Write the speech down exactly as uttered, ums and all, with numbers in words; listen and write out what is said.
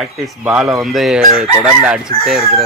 Practice பாலை வந்து தொடர்ந்து அடிச்சுக்கிட்டே இருக்கிறது.